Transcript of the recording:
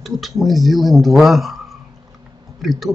Тут мы сделаем два притока.